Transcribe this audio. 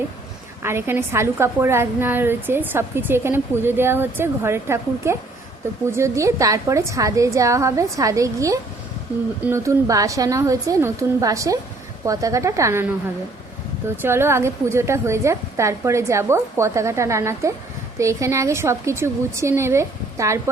আর এখানে শালু কাপড় রান্না রয়েছে, সব কিছু এখানে পুজো দেওয়া হচ্ছে ঘরের ঠাকুরকে। তো পুজো দিয়ে তারপরে ছাদে যাওয়া হবে। ছাদে গিয়ে নতুন বাঁশ আনা হয়েছে, নতুন বাঁশে পতাকাটা টানানো হবে। তো চলো আগে পুজোটা হয়ে যাক, তারপরে যাব পতাকাটা টানাতে। তো এখানে আগে সব কিছু গুছিয়ে নেবে, তারপর।